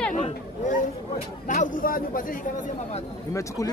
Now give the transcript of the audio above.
Na hau thutha wa nyũmba cia cia mabati. Imechukuliwa.